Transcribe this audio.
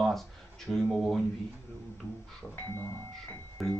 Чуємо вогонь віри у душах наших.